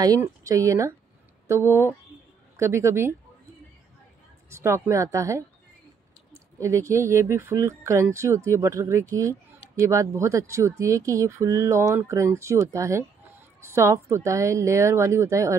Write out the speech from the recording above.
Line चाहिए ना, तो वो कभी कभी स्टॉक में आता है। ये देखिए, ये भी फुल क्रंची होती है बटरग्रे की। ये बात बहुत अच्छी होती है कि ये full on crunchy होता है, सॉफ्ट होता है, लेयर वाली होता है।